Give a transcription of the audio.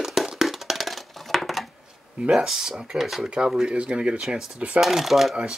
Miss. Okay, so the cavalry is going to get a chance to defend, but I